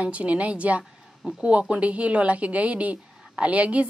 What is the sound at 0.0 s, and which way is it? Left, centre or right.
Speech, right.